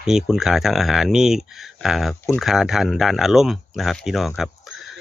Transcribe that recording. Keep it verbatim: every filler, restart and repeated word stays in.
มีคุณค่าทางอาหารมีอ่าคุณค่าทางด้านอารมณ์นะครับ พี่น้องครับ